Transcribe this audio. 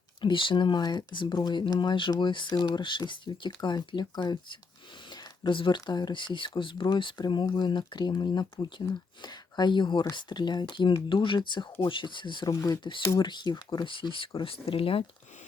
Більше немає зброї, немає живої сили в рашистів. Тікають, лякаються. Розвертаю російську зброю, спрямовую на Кремль, на Путіна. Хай його розстріляють. Їм дуже це хочеться зробити. Всю верхівку російську розстрілять.